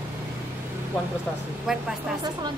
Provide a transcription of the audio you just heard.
Wanprestasi. Wanprestasi.